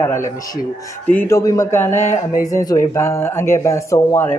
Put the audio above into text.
ရတာလည်းမရှိဘူး။ဒီတိုဘီမကန်နဲ့ Amazing ဆိုရင်ဘန်အန်ကယ်ဘန်ဆုံးသွားတယ်။